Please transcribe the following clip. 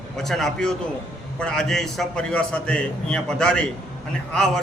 વચન આપ્યું હતું, પણ આજે સપરિવાર સાથે અહીંયા પધારી અને આ વર્ષ.